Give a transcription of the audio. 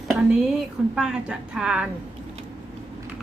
ตอนนี้คุณป้าจะทาน